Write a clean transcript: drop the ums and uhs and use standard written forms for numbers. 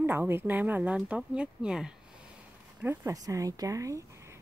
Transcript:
Đậu Việt Nam là lên tốt nhất nha, rất là sai trái.